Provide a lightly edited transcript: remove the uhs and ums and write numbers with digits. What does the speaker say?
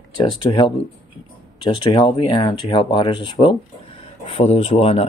Just to help you and to help others as well. For those who are not